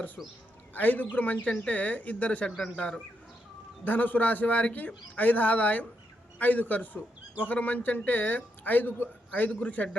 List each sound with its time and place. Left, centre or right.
0.2 s a man's voice: centre
0.7 s a man's voice: left
1.5 s speech: centre
1.7 s speech: left
3.8 s a man's voice: left